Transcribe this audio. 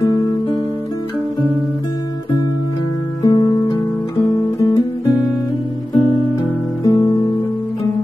(no speech)